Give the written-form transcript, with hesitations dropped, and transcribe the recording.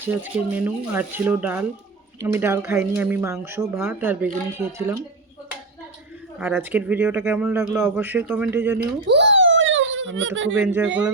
আজকের মেনু। আর ছিল ডাল, আমি ডাল খাইনি, আমি মাংস ভাত আর বেগুনি খেয়েছিলাম। আর আজকের ভিডিওটা কেমন লাগলো অবশ্যই কমেন্টে জানিও। আমরা তো খুব এনজয় করলাম।